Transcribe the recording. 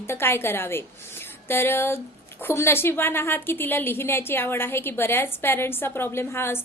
तर काय करावे? तर खूप नशीबवान आहात की तिला लिहिण्याची आवड आहे, की बऱ्याच पॅरेंट्सचा प्रॉब्लेम हा असतो.